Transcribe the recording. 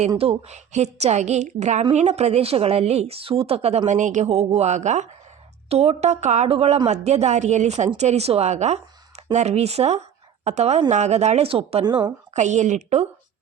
ಎಂದು ಹೆಚ್ಚಾಗಿ ಗ್ರಾಮೀಣ ಪ್ರದೇಶಗಳಲ್ಲಿ ಸೂತಕದ ಮನೆಗೆ ಹೋಗುವಾಗ, ತೋಟ ಕಾಡುಗಳ ಮಧ್ಯ ದಾರಿಯಲ್ಲಿ ಸಂಚರಿಸುವಾಗ ನರ್ವಿಸ ಅಥವಾ ನಾಗದಾಳೆ ಸೊಪ್ಪನ್ನು ಕೈಯಲ್ಲಿಟ್ಟು.